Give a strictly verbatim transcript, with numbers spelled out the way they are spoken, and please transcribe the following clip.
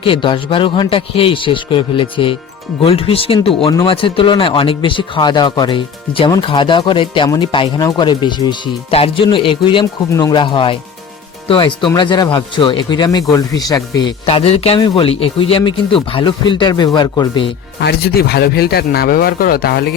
দশ বারো ঘন্টা খেয়েই শেষ করে ফেলেছে। গোল্ডফিশ কিন্তু অন্য মাছের তুলনায় অনেক বেশি খাওয়া দাওয়া করে, যেমন খাওয়া দাওয়া করে তেমনই পায়খানাও করে বেশি বেশি, তার জন্য একুইরিয়াম খুব নোংরা হয়। তো গাইস, তোমরা যারা ভাবছো একুইরিয়ামে গোল্ডফিশ রাখবে, তাদেরকে আমি বলি একুইরিয়ামে কিন্তু ভালো ফিল্টার ব্যবহার করবে। আর যদি ভালো ফিল্টার না ব্যবহার করো তাহলে।